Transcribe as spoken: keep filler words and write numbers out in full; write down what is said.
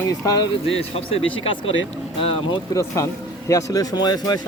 স্থানের যে সবচেয়ে বেশি কাজ করে আহ, মোহাম্মদ ফিরোজ খান, সে আসলে সময়ে সময়।